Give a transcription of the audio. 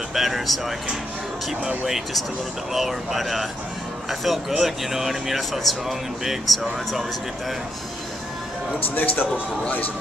Better so I can keep my weight just a little bit lower. But I felt good, you know what I mean? I felt strong and big, so that's always a good thing. What's next up on the horizon?